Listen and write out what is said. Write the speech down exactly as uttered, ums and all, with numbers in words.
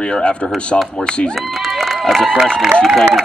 After her sophomore season. As a freshman, she played in